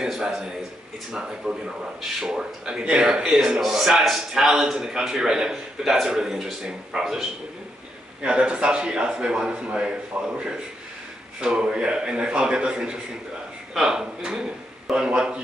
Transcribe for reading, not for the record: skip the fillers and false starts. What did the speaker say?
That's fascinating is it's not like we're going to run short. I mean, there is such talent in the country right now, but that's a really interesting proposition. Yeah, that was actually asked by one of my followers. So yeah, and I found it was interesting to ask. Huh. On what